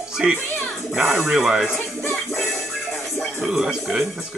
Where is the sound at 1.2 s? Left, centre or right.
Centre.